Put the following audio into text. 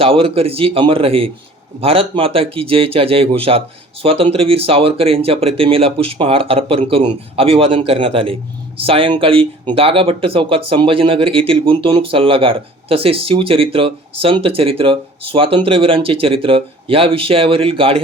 सावरकरजी अमर रहे, भारत माता की जयच्या जयघोषात स्वातंत्र्यवीर सावरकर यांच्या प्रतिमेला पुष्पहार अर्पण करून अभिवादन करण्यात आले. सायंकाळी गागाभट्ट चौकात संभाजीनगर येथील गुंतवणूक सल्लागार तसेच शिवचरित्र, संत चरित्र, स्वातंत्र्यवीरांचे चरित्र या विषयावरील गाढ्या.